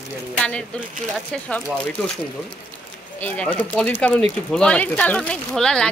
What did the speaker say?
কানের দুল টুল আছে সব। ওয়াও, এটাও সুন্দর। এই দেখেন, হয়তো পলির কারণে একটু ঘোলা লাগতেছে। পলির কারণে ঘোলা।